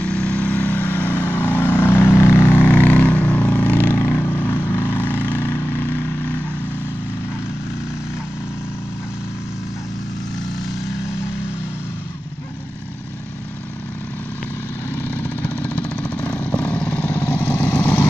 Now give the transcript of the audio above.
(no speech)